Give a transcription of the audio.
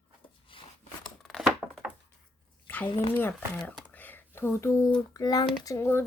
달님이 아파요. 도도랑 친구들.